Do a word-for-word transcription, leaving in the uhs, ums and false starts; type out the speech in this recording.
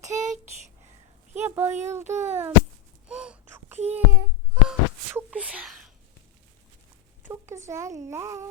Tek. Ya bayıldım. Çok iyi. Çok güzel. Çok güzeller.